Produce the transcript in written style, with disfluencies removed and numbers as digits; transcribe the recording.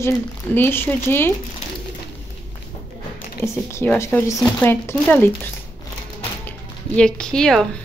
De lixo de... Esse aqui eu acho que é o de 50, 30 litros. E aqui, ó,